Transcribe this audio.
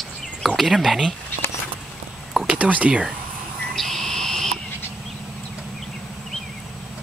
Go get him, Benny. Go get those deer.